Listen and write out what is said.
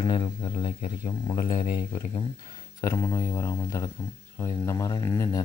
சிறுநீரகங்களை கரைக்கும், உடல் எடையை குறைக்கும், சரும நோய் வராமல் தடுக்கும். ஸோ இந்த மாதிரி இன்னும்.